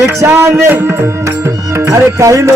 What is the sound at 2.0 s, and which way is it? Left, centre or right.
Music, right.